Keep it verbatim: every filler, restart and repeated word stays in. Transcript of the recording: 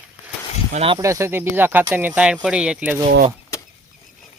અને આપણે છે તે બીજા ખાતરની તાણ પડી એટલે જો.